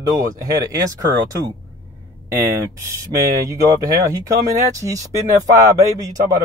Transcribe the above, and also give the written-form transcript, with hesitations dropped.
Doors. It had an S curl too. And psh, man, you go up to Harold, he coming at you. He's spitting that fire, baby. You talk about.